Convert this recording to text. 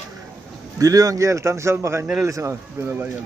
Gülüyorsun, gel tanışalım bakayım. Nerelisin abi? Ben Alanya'lıyım.